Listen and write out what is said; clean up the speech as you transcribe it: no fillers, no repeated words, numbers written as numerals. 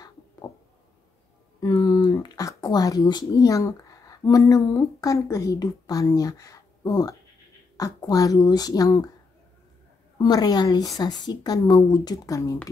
Aquarius yang menemukan kehidupannya, Aquarius yang merealisasikan, mewujudkan mimpi.